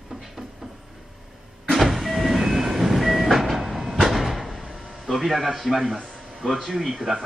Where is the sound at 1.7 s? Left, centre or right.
Centre.